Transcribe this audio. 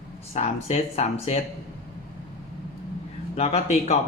3 เซต3เซต เราก็ตีกรอบ